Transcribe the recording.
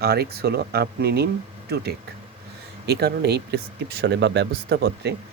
RX হলো আপনি নিন টু টেক। এ কারণেই প্রেসক্রিপশনে বা ব্যবস্থাপত্রে।